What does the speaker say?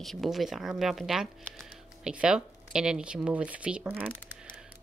You can move his arm up and down, like so. And then you can move his feet around.